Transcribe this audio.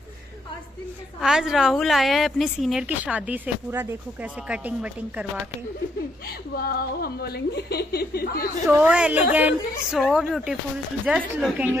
आज राहुल आया है अपने सीनियर की शादी से, पूरा देखो कैसे कटिंग वटिंग करवा के। वाह, हम बोलेंगे। So elegant, so beautiful, just looking.